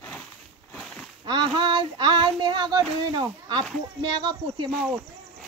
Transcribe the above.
And all mi a go do, yuh know, mi a go put him out.